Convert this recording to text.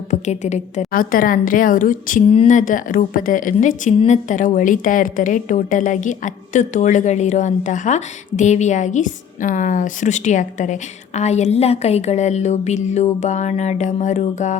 ರೂಪಕ್ಕೆ ತಿರುಗ್ತಾರೆ. ಯಾವ ಥರ ಅಂದರೆ ಅವರು ಚಿನ್ನದ ರೂಪದ, ಅಂದರೆ ಚಿನ್ನದ ಥರ ಹೊಳಿತಾ ಇರ್ತಾರೆ. ಟೋಟಲಾಗಿ 10 ತೋಳುಗಳಿರುವಂತಹ ದೇವಿಯಾಗಿ ಸೃಷ್ಟಿಯಾಗ್ತಾರೆ. ಆ ಎಲ್ಲ ಕೈಗಳಲ್ಲೂ ಬಿಲ್ಲು, ಬಾಣ, ಡಮರುಗ.